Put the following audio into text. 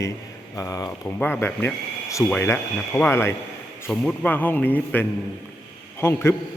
ผมว่าแบบเนี้ยสวยแล้วนะเพราะว่าอะไรสมมุติว่าห้องนี้เป็น ห้องทึบ